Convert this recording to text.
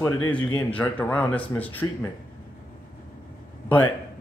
What it is, you getting jerked around. That's mistreatment. But